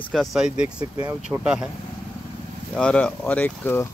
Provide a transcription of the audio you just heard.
इसका साइज देख सकते हैं, वो छोटा है। और एक।